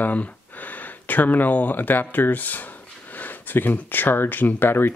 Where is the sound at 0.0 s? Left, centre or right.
Left.